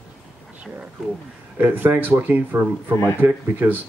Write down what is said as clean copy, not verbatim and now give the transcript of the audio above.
Sure. Cool. Thanks, Joaquin, for my pick, because